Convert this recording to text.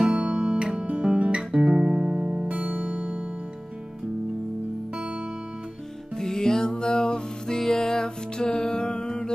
The end of the afternoon.